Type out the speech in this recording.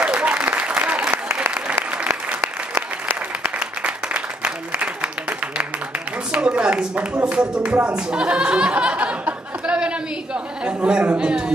Non solo gratis, ma pure offerto un pranzo. È proprio un amico. No, non era una battuta.